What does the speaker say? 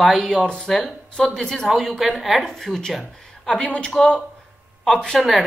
Buy और sell. So this is how you can add future. अभी मुझको option add.